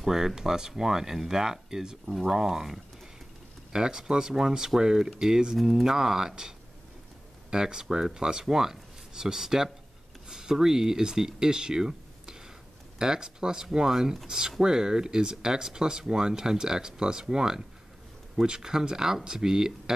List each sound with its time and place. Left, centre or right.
0.0 s speech: centre
5.6 s speech: centre
7.5 s speech: centre
10.2 s a sound: centre
10.5 s speech: centre